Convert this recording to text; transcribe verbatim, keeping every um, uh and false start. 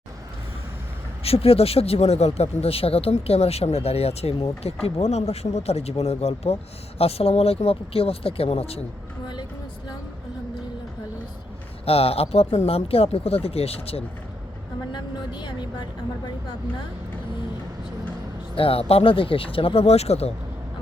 সুপ্রিয় দর্শক, জীবনের গল্পে আপনাদের স্বাগতম। ক্যামেরার সামনে দাঁড়িয়ে আছে এই মুহূর্তে একটি বোন, আমরা শুনবো তার জীবনের গল্প। আসসালামু আলাইকুম আপু, কি অবস্থা, কেমন আছেন? ওয়ালাইকুম আসসালাম, আলহামদুলিল্লাহ ভালো আছি। আহ, আপু আপনার নাম কি আর আপনি কোথা থেকে এসেছেন? আমার নাম নদী, আমি বাড়ি আমার বাড়ি পাবনা, আমি সেখান থেকে আসছি। আহ, পাবনা থেকে এসেছেন। আপনার বয়স কত?